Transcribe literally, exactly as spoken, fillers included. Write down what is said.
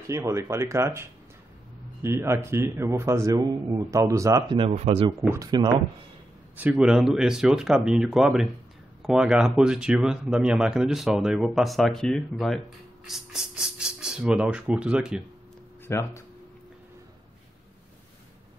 Aqui enrolei com alicate e aqui eu vou fazer o, o tal do zap, né? Vou fazer o curto final, segurando esse outro cabinho de cobre com a garra positiva da minha máquina de solda. Aí eu vou passar aqui, vai, vou dar os curtos aqui, certo?